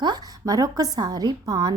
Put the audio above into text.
మరొకసారి పాన్.